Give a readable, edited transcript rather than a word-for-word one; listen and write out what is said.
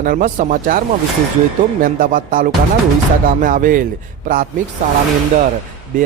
ચેનલમાં સમાચારમાં વિશેષ જોઈએ તો મહેમદાવાદ તાલુકાના રોહિસા ગામે આવેલ પ્રાથમિક શાળાની અંદર બે